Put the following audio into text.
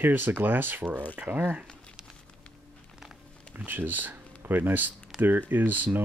Here's the glass for our car, which is quite nice. There is no